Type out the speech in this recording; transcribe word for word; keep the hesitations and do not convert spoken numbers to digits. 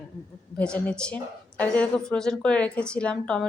ভেজে নিচ্ছি। আর যে দেখো ফ্রোজেন করে রেখেছিলাম টমেটো।